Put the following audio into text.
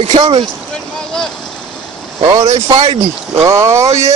They coming. Oh, they fighting. Oh, yeah.